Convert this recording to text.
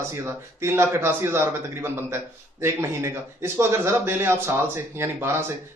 3,88,000 रुपये तकरीबन बनता है एक महीने का। इसको अगर ज़रब दे लें आप साल से, यानी 12 से।